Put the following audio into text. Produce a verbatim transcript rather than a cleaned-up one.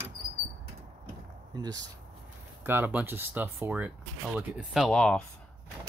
And just got a bunch of stuff for it. Oh, look, it fell off.